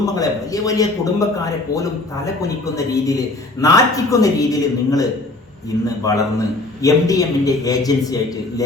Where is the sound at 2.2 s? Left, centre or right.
Centre.